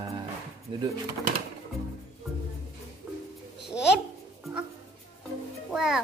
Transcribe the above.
Duduk. Sip. Wow.